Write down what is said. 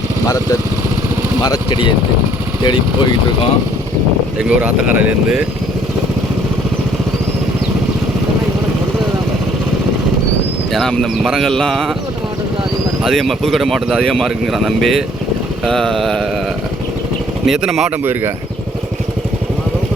மரச்செடியை தேடி போய்கிட்டு இருக்கோம் எங்கள் ஊர் ஆத்தங்கரையிலேருந்து. ஏன்னா இந்த மரங்கள்லாம் அதிகமாக புதுக்கோட்டை மாவட்டத்தில் அதிகமாக இருக்குங்கிறான் தம்பி. நீ எத்தனை மாவட்டம் போயிருக்க?